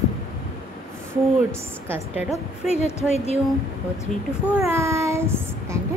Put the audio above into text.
Fruits কাষ্টাৰ্ডক ফ্ৰিজত থৈ দিওঁ for 3 to 4 hours.